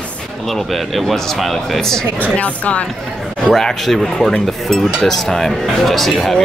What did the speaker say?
A little bit. It was a smiley face. Now it's gone. We're actually recording the food this time. Jesse, you have